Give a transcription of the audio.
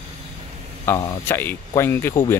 Chạy quanh cái khu biển.